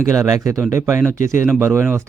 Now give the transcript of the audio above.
ఇలా ర్యాక్స్ అయితే ఉంటాయి. పైన వచ్చేసి ఏదైనా బరువైన వస్తువు.